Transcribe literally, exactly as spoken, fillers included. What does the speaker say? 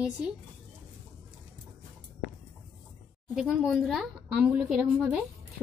নিয়েছি। দেখুন বন্ধুরা, আমগুলোকে এরকমভাবে।